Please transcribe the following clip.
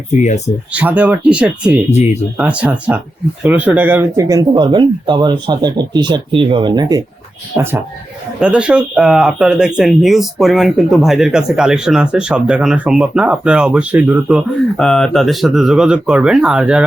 Free আছে। সাথে আবার T shirt free? জি। আচ্ছা, 1600 টাকার ভিতরে কিনতে পারবেন, তো আবার সাথে একটা T shirt free পাবেন নাকি? আচ্ছা, তা দর্শক, আপনারা দেখছেন হিউজ পরিমাণ কিন্তু ভাইদের কাছে কালেকশন আছে, সব দেখানো সম্ভব না। আপনারা অবশ্যই দ্রুত তাদের সাথে যোগাযোগ করবেন। আর যারা